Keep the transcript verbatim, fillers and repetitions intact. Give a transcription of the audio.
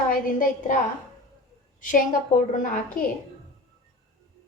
ಸಹಾಯದಿಂದ ಈ ಥರ ಶೇಂಗಾ ಪೌಡ್ರನ್ನ ಹಾಕಿ.